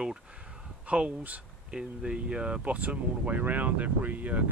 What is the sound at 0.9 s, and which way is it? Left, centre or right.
Speech, right.